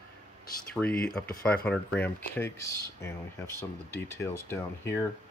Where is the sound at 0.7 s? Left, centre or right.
Centre.